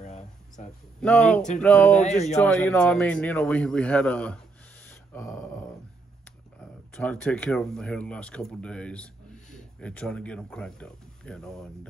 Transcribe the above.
Is that No, just trying. You know, I mean, you know, we had a trying to take care of them here the last couple of days and trying to get them cranked up, you know, and.